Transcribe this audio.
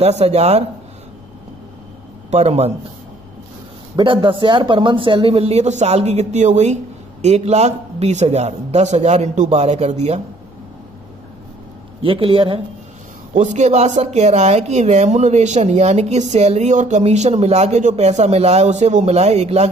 10,000 per month. बेटा 10,000 per month salary मिल रही है तो साल की कितनी हो गई? 1,20,000। 10,000 इंटू 12 कर दिया, ये क्लियर है। उसके बाद सर कह रहा है कि रेमुनरेशन यानी कि सैलरी और कमीशन मिला के जो पैसा मिला है उसे, वो मिला है 1 लाख।